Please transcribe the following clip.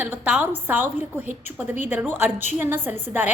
46,000ಕ್ಕೂ ಹೆಚ್ಚು ಪದವೀಧರರು ಅರ್ಜಿಯನ್ನ ಸಲ್ಲಿಸಿದ್ದಾರೆ.